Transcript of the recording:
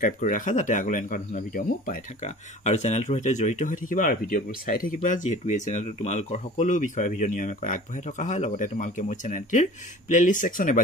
কৰি ৰাখা, যাতে আগলৈ এনেকুৱা ধৰণৰ ভিডিঅ'সমূহ পাই থাকা আৰু চেনেলটোৰ সৈতে জড়িত হৈ থাকিবা আৰু ভিডিঅ'বোৰ চাই থাকিবা, যিহেতু এই চেনেলটো তোমালোকৰ সকলো বিষয়ৰ ভিডিঅ' নিয়মীয়াকৈ আগবঢ়াই থকা হয়। লগতে তোমালোকে মোৰ চেনেলটিৰ প্লে'লিষ্ট ছেকশ্যন এবাৰ।